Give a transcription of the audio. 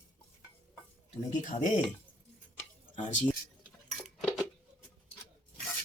তুমি কি খাবে? আর।